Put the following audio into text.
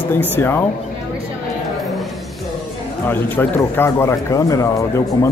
Assistencial. A gente vai trocar agora a câmera, ó, deu o comando.